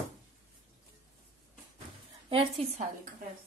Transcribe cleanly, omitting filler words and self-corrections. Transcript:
ერთი ცალი კვერცხი.